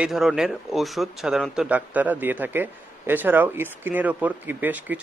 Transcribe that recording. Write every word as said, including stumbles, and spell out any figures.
এই ধরনের ঔষধ সাধারণত ডাক্তাররা দিয়ে থাকে। এছাড়াও স্কিনের ওপর বেশ কিছু।